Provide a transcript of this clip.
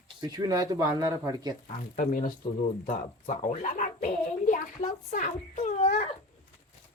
पिशवी नाही तर बांधणारा फाडक्यात. अंगठा मेन असतो जो चावला ना पेंडी आपला चावतो.